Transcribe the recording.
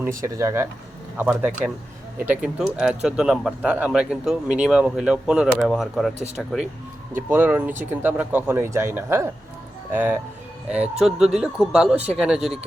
19-এর জায়গায়। আবার দেখেন এটা কিন্তু 14 নাম্বার তার, আমরা কিন্তু মিনিমাম হইলেও 15 ব্যবহার করার চেষ্টা করি, যে 15-র নিচে কিন্তু আমরা কখনোই যাই না। হ্যাঁ, 14 দিলে খুব ভালো, সেখানে যদি।